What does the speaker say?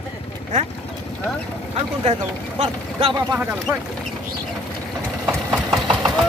हैं? और कौन कहता वो? पर गा बापा गाला।